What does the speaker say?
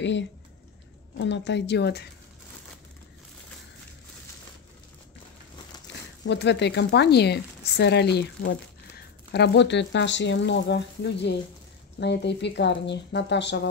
И он отойдет. Вот в этой компании Сэрали вот работают наши много людей на этой пекарне. Наташа.